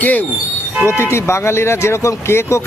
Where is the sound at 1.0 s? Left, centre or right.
Left.